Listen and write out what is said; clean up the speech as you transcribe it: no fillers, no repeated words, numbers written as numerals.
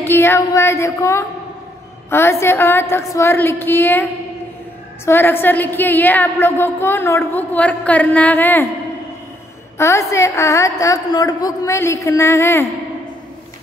किया हुआ है। देखो, अ से अ तक स्वर लिखिए, स्वर अक्षर लिखिए। ये आप लोगों को नोटबुक वर्क करना है। अ से अ तक नोटबुक में लिखना है।